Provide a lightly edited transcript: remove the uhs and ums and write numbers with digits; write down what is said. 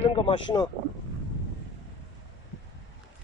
Lângă mașină.